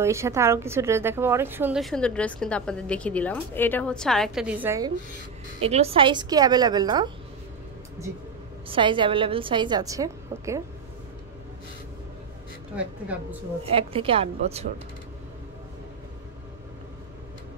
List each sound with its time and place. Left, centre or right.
0.0 s a woman's voice: centre
5.6 s a woman's voice: right
8.6 s a woman's voice: centre
13.7 s a woman's voice: centre